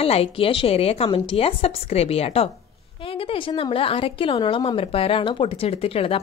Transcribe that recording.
Like ചെയ്യുക, share ചെയ്യുക, comment ചെയ്യുക, സബ്സ്ക്രൈബ് ചെയ്യുക കേട്ടോ. ഏകദേശം നമ്മൾ 1/2 കിലോനോളം അമരപ്പയറാണ് പൊട്ടിച്ചെടുത്തിട്ടുള്ളത്.